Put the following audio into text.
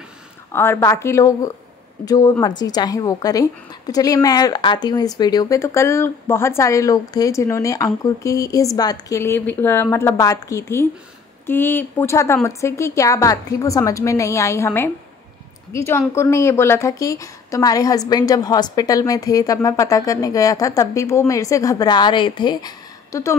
और बाकी लोग जो मर्ज़ी चाहें वो करें। तो चलिए मैं आती हूँ इस वीडियो पे। तो कल बहुत सारे लोग थे जिन्होंने अंकुर की इस बात के लिए मतलब बात की थी कि पूछा था मुझसे कि क्या बात थी, वो समझ में नहीं आई हमें। कि जो अंकुर ने ये बोला था कि तुम्हारे हस्बैंड जब हॉस्पिटल में थे तब मैं पता करने गया था, तब भी वो मेरे से घबरा रहे थे, तो तुम